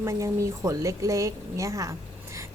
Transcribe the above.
มันยังมีขนเล็กๆเงี้ยค่ะ